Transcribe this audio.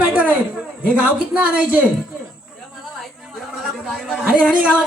Matter आहे. हे गाव कितना आणायचे? अरे ह्यानी गावात.